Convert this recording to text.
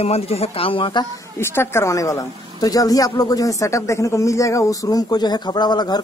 Month जो है काम वहाँ का स्टार्ट करवाने वाला हूँ। तो जल्द ही आप लोग को जो है सेटअप देखने को मिल जाएगा उस रूम को जो है खपड़ा वाला घर।